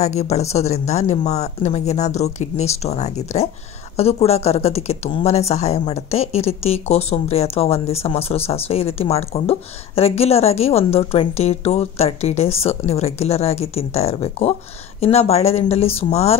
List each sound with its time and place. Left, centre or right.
0.0 s speech: left